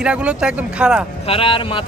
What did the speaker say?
গিরাগুলো তো একদম খাড়া। খাড়া আর মাথা।